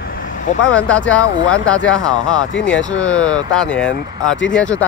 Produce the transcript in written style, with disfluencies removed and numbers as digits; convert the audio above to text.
伙伴们，大家午安，大家好哈！今年是大年啊，今天是大。